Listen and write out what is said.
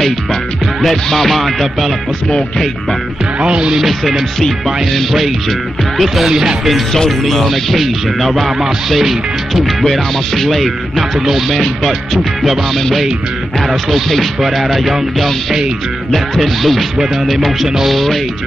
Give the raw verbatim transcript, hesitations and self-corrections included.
Paper. Let my mind develop a small caper. I only miss an M C by an abrasion. This only happens only on occasion. A rhyme I save, to it I'm a slave. Not to no man, but to the rhyme and wave. At a slow pace, but at a young, young age. Letting loose with an emotional rage.